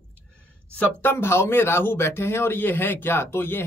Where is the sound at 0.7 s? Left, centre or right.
Left.